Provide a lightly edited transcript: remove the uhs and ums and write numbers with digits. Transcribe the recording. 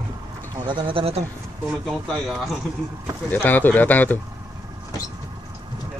Oh, datang, datang, datang. Datang lah tu, datang lah tu.